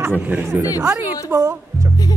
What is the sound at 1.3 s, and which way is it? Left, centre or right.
Speech, right.